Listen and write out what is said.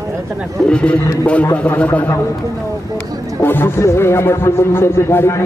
धीरे धीरे बॉल को आगे बढ़ाने का कोशिश में है यहाँ पर सिंहभूम शहर के खिलाड़ी।